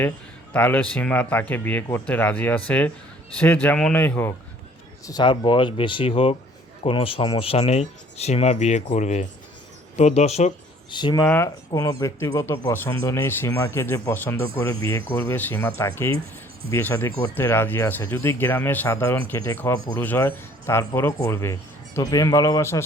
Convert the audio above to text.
তাহলে সীমা তাকে বিয়ে করতে রাজি আছে। সে যেমনই হোক, তার বয়স বেশি হোক, কোনো সমস্যা নেই, সীমা বিয়ে করবে। তো দর্শক, সীমা কোনো ব্যক্তিগত পছন্দ নেই, সীমাকে যে পছন্দ করে বিয়ে করবে সীমা তাকেই বিয়ে শাদী করতে রাজি আছে। যদি গ্রামে সাধারণ খেটে খাওয়া পুরুষ হয় তারপরও করবে। তো প্রেম ভালোবাসা।